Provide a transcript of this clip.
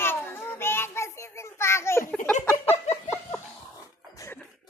একবার সিজন পার হয়ে গেছে।